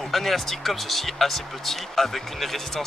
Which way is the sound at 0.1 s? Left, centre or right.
Centre.